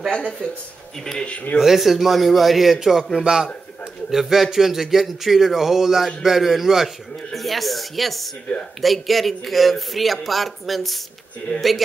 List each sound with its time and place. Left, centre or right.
0.1 s speech: centre
1.6 s speech: centre
7.3 s speech: centre
11.5 s a man's voice: left